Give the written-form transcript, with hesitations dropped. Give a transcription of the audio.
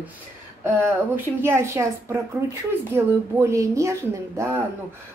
В общем, я сейчас прокручу, сделаю более нежным, да, ну,